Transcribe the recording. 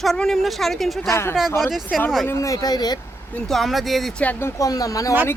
সর্বনিম্ন 350-400 টাকা গজের সেল হয়। সর্বনিম্ন এটাই রেট, কিন্তু আমরা দিয়ে দিচ্ছি একদম কম দাম, মানে অনেক।